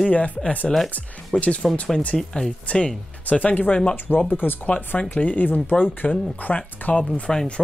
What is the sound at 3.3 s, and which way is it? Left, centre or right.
Speech, left.